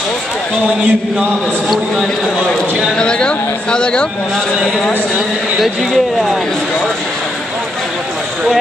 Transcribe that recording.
Calling you novice, 49 below. How'd that go? How'd that go? Did you get, what